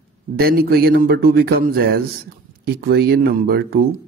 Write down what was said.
Then equation number 2 becomes as equation number 2.